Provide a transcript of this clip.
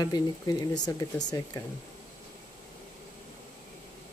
Ni Queen Elizabeth II.